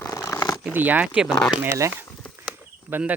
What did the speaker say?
ಇದು ಯಾಕೆ ಬಂತು ಮೇಲೆ ಬಂದ?